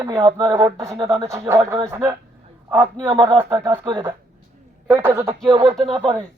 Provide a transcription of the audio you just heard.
আমি আপনার ভোট দিছি না, ধানের শীষে ফাঁস বানাইছি না, আপনি আমার রাস্তার কাজ করে দেন। এইটা যদি কেউ বলতে না পারে।